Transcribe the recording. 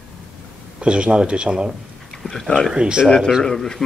Because there's not a ditch on the It's not, east side, is there?